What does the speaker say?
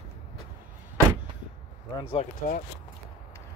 Runs like a top.